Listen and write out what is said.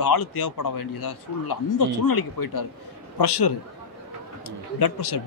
ஆள் தேவைப்பட வேண்டியதா சூழ்நிலை, அந்த சூழ்நிலைக்கு போயிட்டாரு. Pressure, blood pressure.